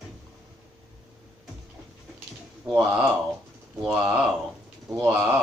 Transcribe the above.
Wow. Wow. Wow.